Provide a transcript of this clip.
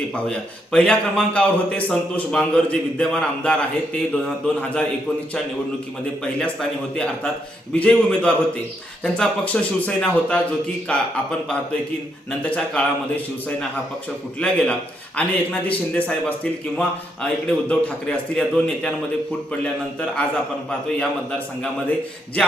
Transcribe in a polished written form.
पाहूया. पहिल्या क्रमांकावर होते संतोष बांगर, जे विद्यमान आमदार आहेत. ते 2019च्या निवडणुकीमध्ये पहिल्या स्थानी होते, अर्थात विजयी उमेदवार होते. त्यांचा पक्ष शिवसेना होता, जो की आपण पाहतोय की नंतरच्या काळामध्ये शिवसेना हा पक्ष फुटला गेला आणि एकनाथजी शिंदे साहेब असतील किंवा इकडे उद्धव ठाकरे असतील, या दोन नेत्यांमध्ये फूट पडल्यानंतर आज आपण पाहतोय या मतदारसंघामध्ये जे